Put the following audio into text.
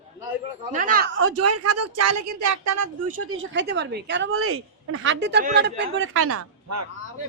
না না, ও জহির খাদক চাইলে কিন্তু একটা না 200-300 খাইতে পারবে। কেন বলি? কারণ হাড্ডি তো আর পুরোটা পেট ভরে খায় না।